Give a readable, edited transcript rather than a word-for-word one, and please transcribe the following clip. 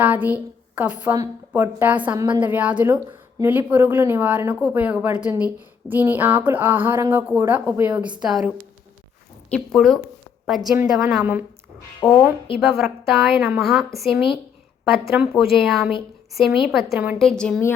వ్యాధి, కఫం, పొట్ట సంబంధ వ్యాధులు, నులి పురుగులు నివారణకు ఉపయోగపడుతుంది. దీని ఆకులు ఆహారంగా కూడా ఉపయోగిస్తారు. ఇప్పుడు 18వ నామం. ఓం ఇభవ్రక్తాయ నమః. శమీ పత్రం పూజయామి. శమీపత్రం అంటే జమ్మి.